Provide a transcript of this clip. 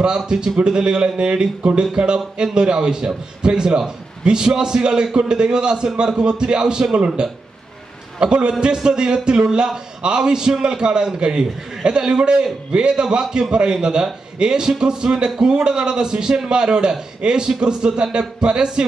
പ്രാർത്ഥിച്ച് വിടുതലുകളെ നേടിക്കൊടുക്കണം എന്നൊരാവശ്യം. Praise the Lord. വിശ്വാസികളെ കൊണ്ട് ദൈവദാസന്മാർക്കും ഒത്തിരി ആവശ്യങ്ങളുണ്ട്. അപ്പോൾ വ്യത്യസ്ത തരത്തിലുള്ള ആവശ്യങ്ങൾ കാണാൻ കഴിയും. എന്നാൽ ഇവിടെ വേദവാക്യം പറയുന്നത് യേശു ക്രിസ്തുവിന്റെ കൂടെ നടന്ന ശിഷ്യന്മാരോട് യേശു ക്രിസ്തു തന്റെ പരസ്യ